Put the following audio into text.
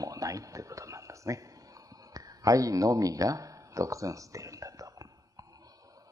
もうないということなんですね。愛のみが独占しているんだと。